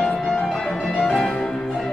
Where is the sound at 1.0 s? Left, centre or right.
Centre.